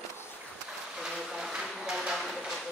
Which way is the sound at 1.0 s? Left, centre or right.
Centre.